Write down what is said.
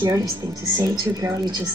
Serious thing to say to a girl you just.